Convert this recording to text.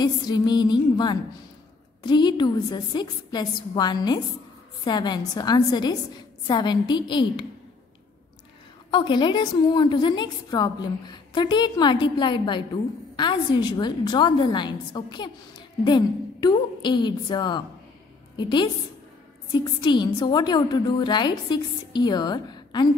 This remaining 1. 3 2 is 6 plus 1 is 7. So answer is 78. Okay, let us move on to the next problem. 38 multiplied by 2. As usual, draw the lines. Okay. Then 2 8s, it is 16. So what you have to do, write 6 here and